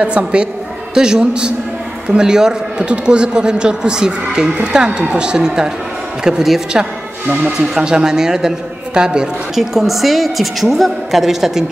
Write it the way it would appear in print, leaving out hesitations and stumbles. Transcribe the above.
De São Pedro, ta juntu pa melhor, pa tudu koza korre midjor pusível, ki é inportanti un postu sanitáriu. El ka podia fitxá. Nton, no tinha ki ranjá manera del fiká abertu. O ki akontesê? Tive txuva, kada vez ta ten.